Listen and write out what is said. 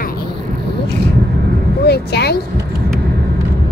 Hoe heet jij?